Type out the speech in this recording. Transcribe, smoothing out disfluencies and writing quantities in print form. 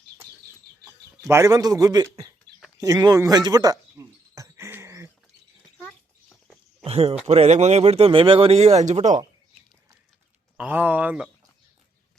ಭಾರಿ ಬಂತದ ಗುಬ್ಬಿ. ಹಿಂಗ ಹಿಂಗ ಹಂಚ್ಬಿಟ್ಟ ಪೂರ. ಎದಕ್ಕೆ ಮಂಗ ಬಿಡ್ತೇವೆ ಮೈ ಮ್ಯಾಗ ಅವನಿಗೆ ಹಂಚ್ಬಿಟ್ಟವ. ಆ ಅಂದ.